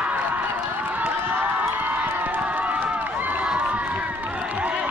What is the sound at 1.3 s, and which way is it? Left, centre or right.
Crowd, right.